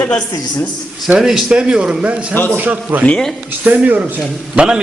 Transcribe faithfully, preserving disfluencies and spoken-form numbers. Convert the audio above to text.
Gazetecisiniz. Seni istemiyorum ben. Sen boşalt burayı. Niye? İstemiyorum seni. Bana.